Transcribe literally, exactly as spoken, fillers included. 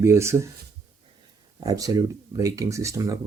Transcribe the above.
B S, absolute braking system എന്നൊക്കെ.